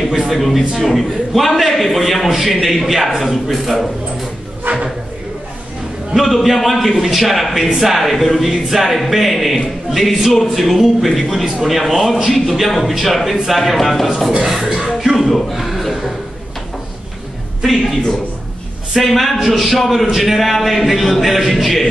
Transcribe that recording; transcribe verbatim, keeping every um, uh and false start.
In queste condizioni. Quando è che vogliamo scendere in piazza su questa roba? Noi dobbiamo anche cominciare a pensare, per utilizzare bene le risorse comunque di cui disponiamo oggi, dobbiamo cominciare a pensare a un'altra scuola. Chiudo. Trittico. sei maggio, sciopero generale del, della C G I L.